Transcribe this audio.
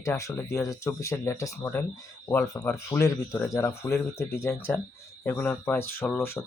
এটা আসলে 2024-এর latest model wallpaper ফুলের ভিতরে। যারা ফুলের ভিতরে ডিজাইন চান, এগুলোর প্রাইস 1600।